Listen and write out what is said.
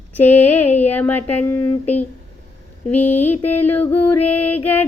చేయమటంటి we Telugu రేగడి.